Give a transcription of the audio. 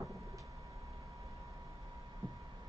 (no speech)